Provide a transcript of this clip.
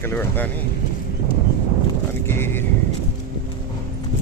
పెడతా అని దానికి.